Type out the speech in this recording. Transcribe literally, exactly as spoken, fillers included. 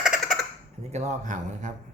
อันนี้กระรอกเห่านะครับ